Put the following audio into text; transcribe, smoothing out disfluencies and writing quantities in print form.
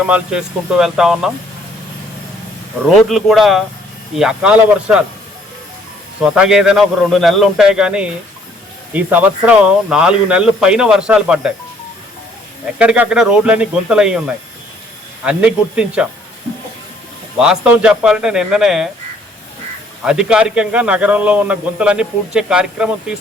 కార్యక్రమాలు చేసుకుంటూ వెళ్తా ఉన్నాం. రోడ్లు కూడా ఈ అకాల వర్షాలు స్వతహాగా ఏదైనా ఒక 2 నెలలు ఉంటాయి, కానీ ఈ సంవత్సరం 4 నెలలు పైన వర్షాలు పడ్డాయి. ఎక్కడికక్కడ రోడ్లన్నీ గుంతలయ్యి ఉన్నాయి. అన్నీ గుర్తించాం. వాస్తవం చెప్పాలంటే నిన్ననే అధికారికంగా నగరంలో ఉన్న గుంతలన్నీ పూడ్చే కార్యక్రమం.